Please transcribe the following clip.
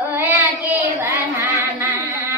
आगे बढ़ाना।